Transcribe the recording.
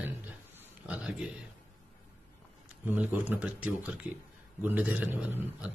And అలాగే మిమ్మల్ని కోరుకున్న ప్రతి ఒక్కరికి గుండె ధైర్యాన్ని ఇవ్వాలని ఆ.